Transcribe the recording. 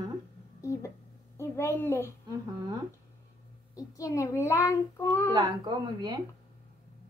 Y verde. Y tiene blanco. Blanco, muy bien.